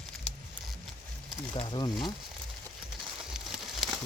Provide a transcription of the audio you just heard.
দারুণ না?